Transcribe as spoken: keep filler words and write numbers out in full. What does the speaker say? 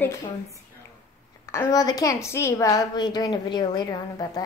They can't see. Well, they can't see, but I'll be doing a video later on about that.